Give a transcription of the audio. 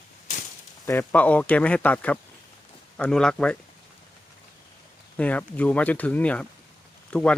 แต่ป้าออแกไม่ให้ตัดครับ อนุรักษ์ไว้ นี่ครับ อยู่มาจนถึงเนี่ยครับ ทุกวัน